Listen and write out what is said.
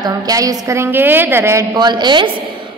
तो हम क्या यूज करेंगे? The red ball is.